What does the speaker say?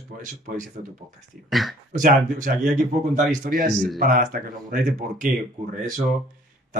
Eso podéis hacer otro podcast, tío. O sea, aquí puedo contar historias para hasta que os aburráis de por qué ocurre eso.